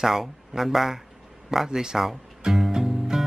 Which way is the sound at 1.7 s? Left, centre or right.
Right.